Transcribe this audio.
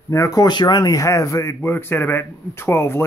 Now, of course, you only have, it works out about 12